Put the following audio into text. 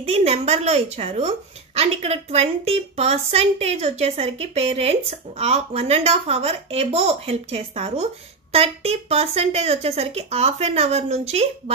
ఇది నెంబర్లో ఇచ్చారు. అండ్ ఇక్కడ 20% వచ్చేసరికి parents 1.5 hour above help చేస్తారు. 30% వచ్చేసరికి half an hour నుంచి.